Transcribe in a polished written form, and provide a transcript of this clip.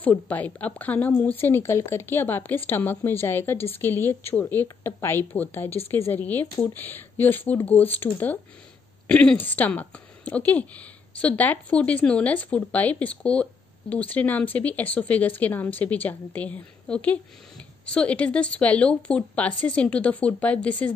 Food pipe. अब खाना मुंह से निकल करके अब आपके स्टमक में जाएगा, जिसके लिए एक पाइप होता है जिसके ज़रिए your food goes to the stomach. Okay, so that food is known as food pipe. इसको दूसरे नाम से भी एसोफेगस के नाम से भी जानते हैं। Okay, so it is the swallow food passes into the food pipe. This is